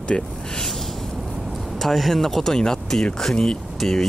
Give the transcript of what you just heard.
て大変なことになっている国っていう。